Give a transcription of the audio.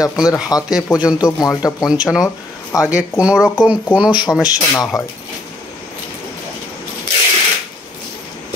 আপনাদের হাতে পর্যন্ত মালটা পৌঁছানোর আগে কোনো রকম কোনো সমস্যা না হয়।